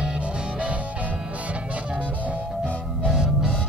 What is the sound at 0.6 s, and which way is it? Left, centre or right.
Music, right.